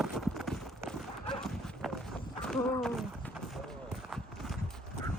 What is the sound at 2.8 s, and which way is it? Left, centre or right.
Run, centre.